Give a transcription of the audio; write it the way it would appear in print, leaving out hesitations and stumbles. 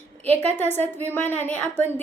एका तासात विमानाने आपण.